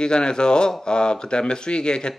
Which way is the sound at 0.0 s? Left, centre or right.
Left.